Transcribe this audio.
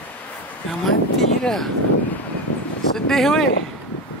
Dah mati dah. Sedih weh.